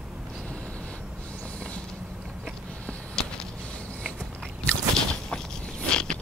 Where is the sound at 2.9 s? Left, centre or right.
Centre.